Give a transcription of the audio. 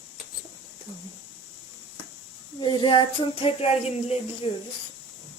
Tamam. Ve reaksiyonu tekrar yenileyebiliyoruz.